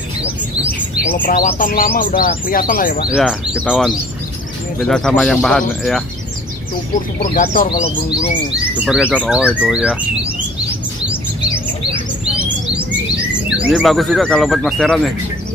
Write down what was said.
Kalau perawatan lama udah kelihatan lah ya Pak. Ya, ketahuan. Beda sama yang bahan ya. Super super gacor kalau burung-burung. Super gacor, oh itu ya. Ini bagus juga kalau buat masteran nih.